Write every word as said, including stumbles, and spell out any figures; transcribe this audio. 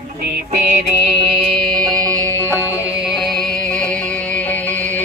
দিতে রে।